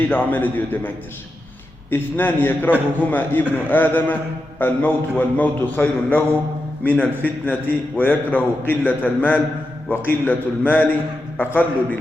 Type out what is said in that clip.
Amel ediyor demektir. İthnan yekrahuhuma ibnu Adem'e el mevtu vel mevtu hayrun lehu minel fitneti ve yekrahu qilletel mal ve qilletul mali akallu.